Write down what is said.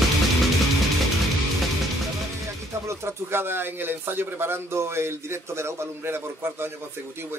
Aquí estamos los Trastucadas en el ensayo preparando el directo de la UPA Lumbrera por cuarto año consecutivo.